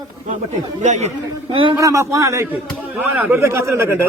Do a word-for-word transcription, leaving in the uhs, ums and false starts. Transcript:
വെറുതെ കച്ചറുണ്ടാക്കണ്ട.